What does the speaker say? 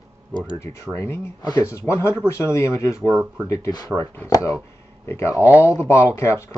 Go here to training. Okay, it says 100% of the images were predicted correctly. So it got all the bottle caps.